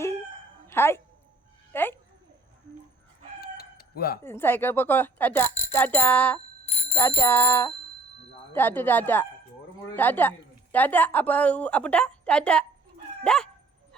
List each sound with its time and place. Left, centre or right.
0.7 s speech: centre
3.4 s chicken: left
4.2 s a woman's voice: centre
6.7 s bicycle bell: left
7.3 s a woman's voice: centre
13.2 s dog: centre